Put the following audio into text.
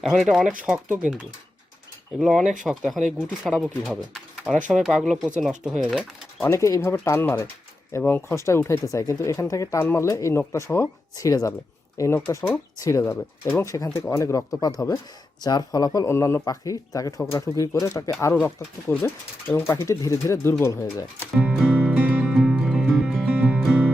এখন এটা অনেক শক্ত, কিন্তু এগুলো অনেক শক্ত। এখন এই গুটি ছাড়াবো কীভাবে? অনেক সময় পাগুলো পচে নষ্ট হয়ে যায়। অনেকে এইভাবে টান মারে এবং খোসটায় উঠাইতে চায়, কিন্তু এখান থেকে টান মারলে এই নখটা সহ ছিঁড়ে যাবে, এই নখটা সহ ছিঁড়ে যাবে এবং সেখান থেকে অনেক রক্তপাত হবে, যার ফলাফল অন্যান্য পাখি তাকে ঠোকরাঠুকরি করে তাকে আরও রক্তাক্ত করবে এবং পাখিটি ধীরে ধীরে দুর্বল হয়ে যায়।